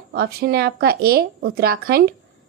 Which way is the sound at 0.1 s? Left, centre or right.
Right.